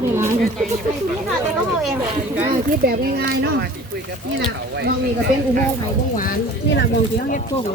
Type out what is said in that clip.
นี่ค่ะแต่ก็เอาเอง คิดแบบง่ายๆเนาะ นี่แหละมองนี่ก็เป็นอุโมงค์ไผ่บงหวานนี่แหละมองที่เขาเฮ็ดโค้ง